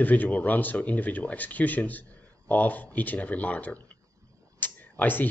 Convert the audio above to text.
Individual runs, so individual executions of each and every monitor. I see.